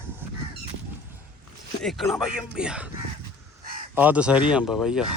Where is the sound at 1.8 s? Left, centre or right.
Centre.